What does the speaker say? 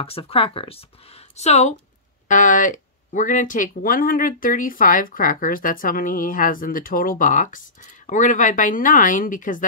Of crackers. So we're going to take 135 crackers. That's how many he has in the total box. And we're going to divide by 9 because